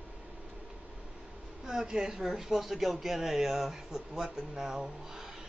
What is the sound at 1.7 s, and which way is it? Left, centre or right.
Speech, centre.